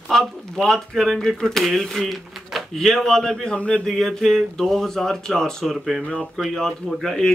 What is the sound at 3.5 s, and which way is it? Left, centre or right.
Speech, left.